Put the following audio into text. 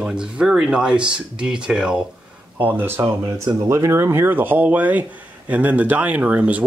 Very nice detail on this home, and it's in the living room here, the hallway, and then the dining room as